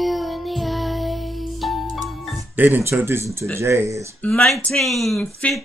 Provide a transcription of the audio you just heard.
They didn't turn this into jazz. 1950.